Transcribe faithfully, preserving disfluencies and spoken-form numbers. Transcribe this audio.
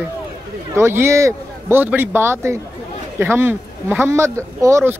तो ये बहुत बड़ी बात है कि हम मोहम्मद और उस।